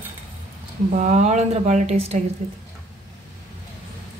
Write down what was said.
ಭಾಳ ಅಂದ್ರೆ ಭಾಳ ಟೇಸ್ಟಾಗಿರ್ತೈತಿ.